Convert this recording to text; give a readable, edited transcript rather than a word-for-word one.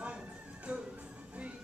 1, 2, 3.